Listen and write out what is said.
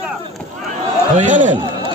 Halol.